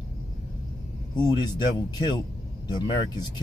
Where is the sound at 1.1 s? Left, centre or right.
Centre.